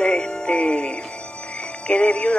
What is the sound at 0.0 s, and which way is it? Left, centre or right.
Music, left.